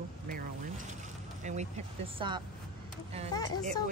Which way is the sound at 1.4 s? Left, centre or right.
Centre.